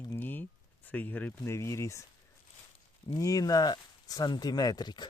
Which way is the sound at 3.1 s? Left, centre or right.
Left.